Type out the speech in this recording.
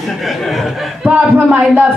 Barbara, my love.